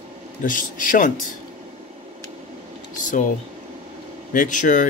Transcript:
the shunt. So make sure